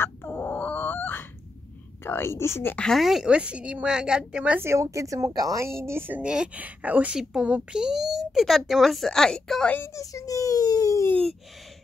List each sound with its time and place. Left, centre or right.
0.0 s wail: left
2.0 s a woman's voice: left
2.9 s speech: centre
3.3 s a woman's voice: centre
4.6 s speech: right
5.6 s speech: right
6.2 s speech: centre
9.8 s a child's voice: left